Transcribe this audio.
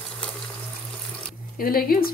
ഇതിലേക്ക്